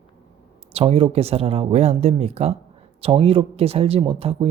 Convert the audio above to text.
정의롭게 살아라. 왜 안 됩니까? 정의롭게 살지 못하고.